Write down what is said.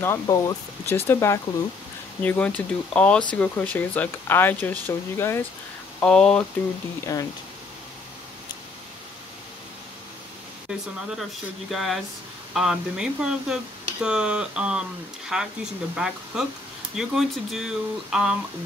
Not both, just the back loop. And you're going to do all single crochets like I just showed you guys, all through the end. Okay, so now that I've showed you guys the main part of the hat using the back hook, you're going to do